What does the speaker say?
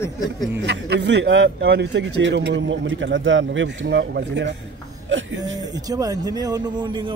Ivry, abantu bitega iki rero muri Canada? Ni ubuhe butumwa ubagenera? Icyo bankeneyeho n'ubundi.